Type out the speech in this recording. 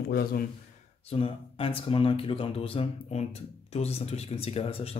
Oder so eine 1,9 Kilogramm Dose. Und Dose ist natürlich günstiger als der Stand.